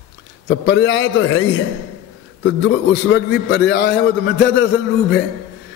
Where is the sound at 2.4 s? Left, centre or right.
Left.